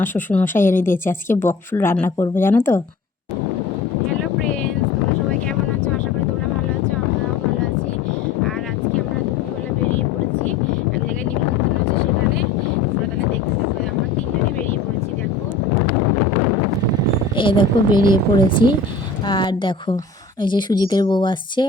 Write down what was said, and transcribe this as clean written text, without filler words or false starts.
শ্বশুরমশাই এনে দিয়েছে। আজকে বকফুল রান্না করবো, জানো তো। হ্যালো ফ্রেন্ডস, তোমরা সবাই কেমন আছো? আশা করি তোমরা ভালো আছো, আমরাও ভালো আছি। আর আজকে আমরা দুপুরবেলা বেরিয়ে পড়েছি, এক জায়গায় নিমন্ত্রণ আছে, সেখানে তোমরা তাহলে দেখতে থাকো। আমরা তিনজনই বেরিয়ে পড়েছি, দেখো। এ দেখো বেরিয়ে পড়েছি। আর দেখো এই যে সুজিতের বউ আসছে।